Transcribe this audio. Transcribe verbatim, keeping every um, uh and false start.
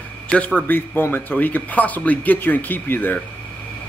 Just for a brief moment so he could possibly get you and keep you there.